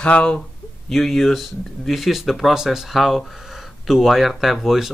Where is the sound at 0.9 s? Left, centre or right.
Centre.